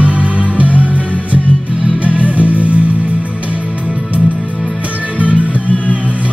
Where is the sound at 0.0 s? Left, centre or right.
Right.